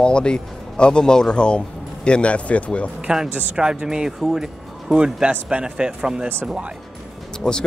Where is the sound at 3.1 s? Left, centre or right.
Centre.